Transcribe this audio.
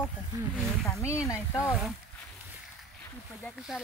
Camina y todo. Y pues ya que está.